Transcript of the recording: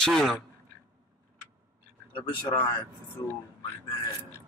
شيلهم. طيب ايش رأيك في ثوم البيت؟